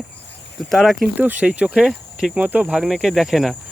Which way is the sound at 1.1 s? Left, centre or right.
Right.